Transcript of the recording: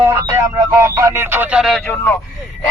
মুহূর্তে আমরা কোম্পানির প্রচারের জন্য।